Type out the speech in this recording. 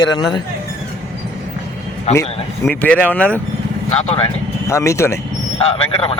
అన్నారు? మీ పేరేమన్నారు? నాతోనండి? మీతోనే. వెంకటరమణ.